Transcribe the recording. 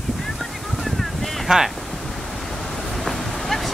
はい。